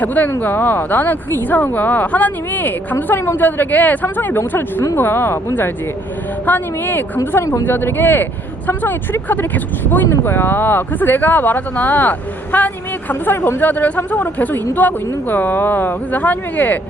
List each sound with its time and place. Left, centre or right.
0.0 s speech: left
6.4 s speech: left